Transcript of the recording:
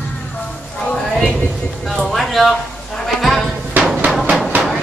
Đấy, không hát được. Hát bài khác.